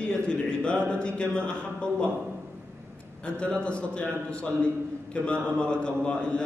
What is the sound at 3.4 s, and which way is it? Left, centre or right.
A man's voice, centre.